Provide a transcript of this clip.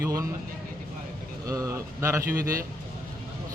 घेऊन धाराशिव येथे.